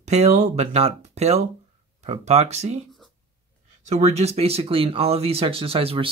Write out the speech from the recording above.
Pill, but not pill, propoxy. So we're just basically, in all of these exercises, we're